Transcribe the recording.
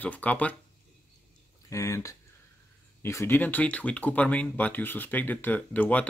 Of copper. And if you didn't treat with Cupramine, but you suspect that the water